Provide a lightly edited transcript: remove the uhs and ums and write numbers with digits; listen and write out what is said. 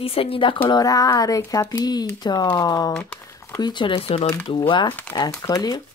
Disegni da colorare, capito? Qui ce ne sono due, eccoli.